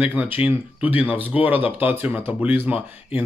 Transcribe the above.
Nek način tudi navzgor adaptacijo metabolizma in.